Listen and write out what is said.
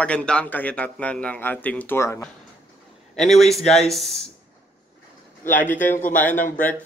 Maganda ang kahinatnan ng ating tour. Ano? Anyways guys, lagi kayong kumain ng breakfast.